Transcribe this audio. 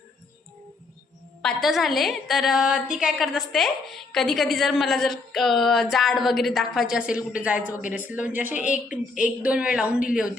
पातळ झाले. तर ती काय करत असते, कधी कधी जर मला जर जाड वगैरे दाखवायचे असेल, कुठे जायचं वगैरे असेल, तर म्हणजे असे एक एक दोन वेळ लावून दिले होते.